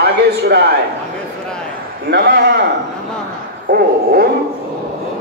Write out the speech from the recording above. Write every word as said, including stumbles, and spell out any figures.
बागेश्वराय नमः। ओम।